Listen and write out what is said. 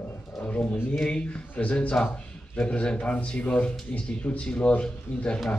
României, prezența reprezentanților instituțiilor internaționale.